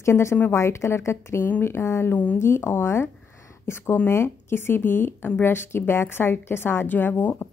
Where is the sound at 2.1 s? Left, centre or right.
Left.